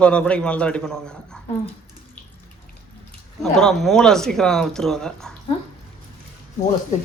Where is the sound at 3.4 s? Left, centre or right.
Centre.